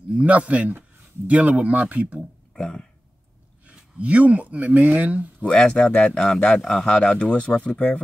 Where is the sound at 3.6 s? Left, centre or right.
Right.